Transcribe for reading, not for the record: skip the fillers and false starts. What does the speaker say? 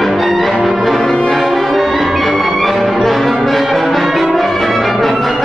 (no speech)